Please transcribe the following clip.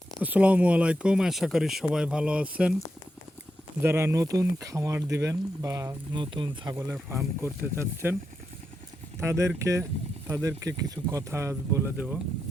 আসসালামু আলাইকুম, আশা করি সবাই ভালো আছেন। যারা নতুন খামার দিবেন বা নতুন ছাগলের ফার্ম করতে চাচ্ছেন তাদেরকে কিছু কথা আজ বলে দেব।